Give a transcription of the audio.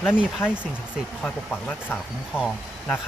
และมีไพ่สิ่งศักดิ์สิทธิ์คอยปกปักรักษาคุ้มครองนะ